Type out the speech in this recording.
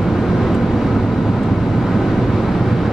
(no speech)